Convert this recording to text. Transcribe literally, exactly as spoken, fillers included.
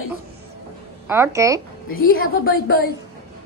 Okay. Will he have a bye bye?